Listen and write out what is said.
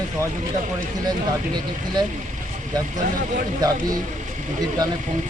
সহযোগিতা করেছিলেন, দাবি রেখেছিলেন, যার জন্য দাবি দিদির কানে পৌঁছে।